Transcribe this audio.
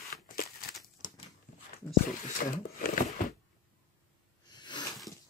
Let's sort this out.